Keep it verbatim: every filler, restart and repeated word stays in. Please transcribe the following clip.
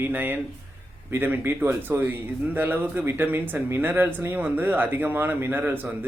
B nine, vitamin B twelve. So இந்த அளவுக்கு vitamins and மினரல்ஸ்லேயும் வந்து அதிகமான மினரல்ஸ் வந்து.